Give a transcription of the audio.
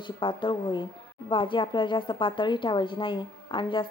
पातळ होईल. भाजी आपल्याला जास्त पातळही ठेवायची नाही आणि जास्त.